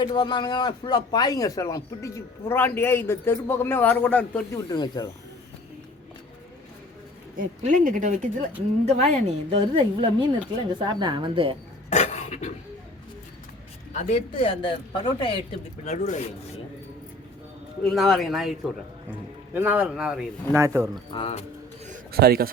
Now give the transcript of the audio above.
வந்தானுங்கன்னா ஃபுல்லாக பாய்ங்க செல்லாம் பிடிச்சி புறாண்டியே இந்த தெரு பக்கமே வரக்கூடாது, தொட்டி விட்டுருங்க செல்லாம். என் பிள்ளைங்க கிட்ட வைக்கிறதுல இங்கே வாயா நீ. இதோ இருந்த இவ்வளோ மீன் இருக்குல்ல, இங்கே சாப்பிடா வந்து. அதை எடுத்து அந்த பரோட்டா எடுத்து இப்படி நடுவில் வைங்க. நான் வரேன், நான் எடுத்து விட்றேன். நான் வரேன், நான் வரேன், இரு. நான் எடுத்து வரணும். ஆ. சாரிக்கா.